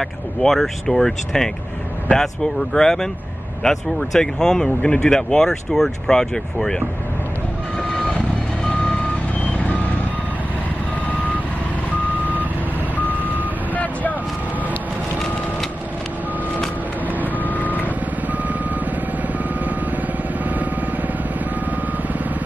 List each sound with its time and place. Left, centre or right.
0.4 s speech: centre
12.9 s reversing beeps: left
17.4 s reversing beeps: left